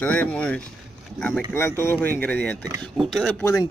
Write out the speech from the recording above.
Procedemos a mezclar todos los ingredientes. Ustedes pueden